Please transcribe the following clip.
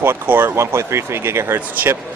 Quad-core 1.33 gigahertz chip.